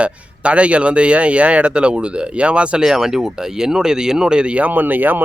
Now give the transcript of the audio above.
தழைகள் வந்து ஏன் என் இடத்துல உழுது, என் வாசல்ல ஏன் வண்டி விட்ட, என்னுடையது என்னுடையது, ஏன் மண்ணு ஏன்.